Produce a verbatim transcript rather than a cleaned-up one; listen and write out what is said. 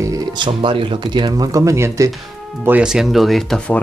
Son varios los que tienen el mismo inconveniente, voy haciendo de esta forma.